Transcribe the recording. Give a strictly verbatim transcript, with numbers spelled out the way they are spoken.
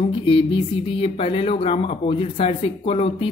क्योंकि A B C D ये parallelogram opposite side से इक्वल होती।